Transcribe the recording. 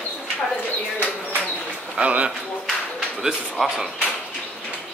This is part of the area. I don't know. But this is awesome.